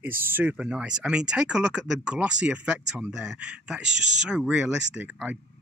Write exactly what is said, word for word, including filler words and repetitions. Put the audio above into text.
Is super nice. I mean, take a look at the glossy effect on there. That is just so realistic. I